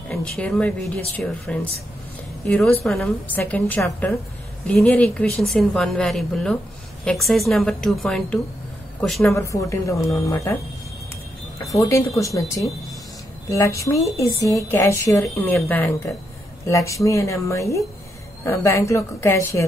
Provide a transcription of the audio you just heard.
And share my videos to your friends. ఈరోజు మనం second chapter linear equations in one వేరియబుల్లో exercise number 2.2 question number 14లో ఉన్నాం అనమాట. 14th question వచ్చి Lakshmi is a cashier in a bank. Lakshmi అనే అమ్మాయి బ్యాంక్లో ఒక క్యాషియర్.